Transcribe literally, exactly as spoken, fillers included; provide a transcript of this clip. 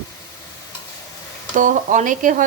তো অনেকে হয়।